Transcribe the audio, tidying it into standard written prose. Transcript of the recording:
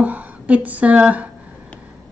It's